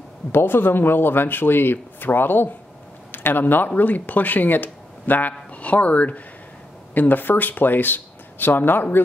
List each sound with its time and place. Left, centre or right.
0.3 s speech: left